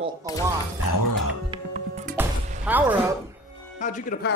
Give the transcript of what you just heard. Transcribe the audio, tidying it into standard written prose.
A lot. Power up. Power up? How'd you get a power?